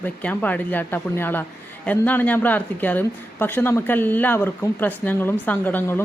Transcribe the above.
വെക്കാൻ പാടില്ല കേട്ടാ പുണ്യാള എന്നാണ് ഞാൻ പ്രാർത്ഥിക്കാറ്. പക്ഷെ നമുക്കെല്ലാവർക്കും പ്രശ്നങ്ങളും സങ്കടങ്ങളും.